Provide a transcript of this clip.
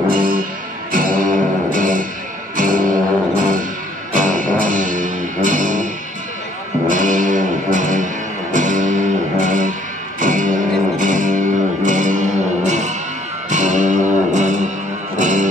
(no speech)